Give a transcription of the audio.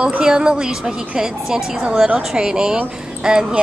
Okay on the leash, but he could stand to use a little training. He